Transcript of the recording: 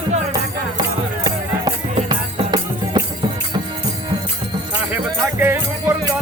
সাহেব থাকে উপর।